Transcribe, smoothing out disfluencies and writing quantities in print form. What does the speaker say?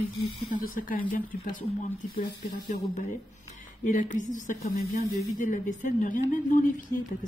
Il dit, écoute, hein, ce serait quand même bien que tu passes au moins un petit peu l'aspirateur ou le balai. Et la cuisine, ce serait quand même bien de vider la vaisselle, ne rien mettre dans l'évier, parce que